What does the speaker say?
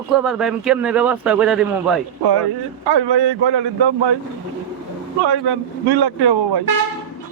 শুক্রবার ভাই আমি কেমনে ব্যবস্থা করে দিব ভাই? ভাই আমি ভাই এই গয়নাটির দাম ভাই প্রায় 2 লাখ টাকা হবো ভাই।